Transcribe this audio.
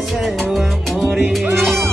Se va a morir.